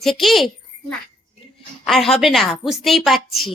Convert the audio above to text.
কি? না। আর হবে না, বুঝতেই পারছি।